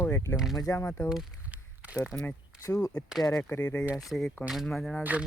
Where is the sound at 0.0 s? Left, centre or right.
Left.